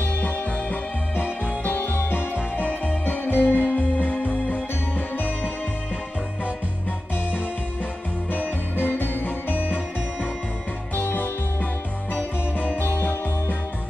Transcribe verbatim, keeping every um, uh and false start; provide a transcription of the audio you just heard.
(no speech)